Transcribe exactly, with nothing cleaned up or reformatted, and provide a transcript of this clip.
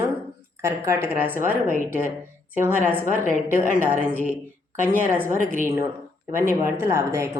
కర్కాటక రాశి వారు వైట్, సింహరాశి వారు red and orange, కన్యా రాశి వారు గ్రీను. ఇవన్నీ వాడితే లాభదాయకం.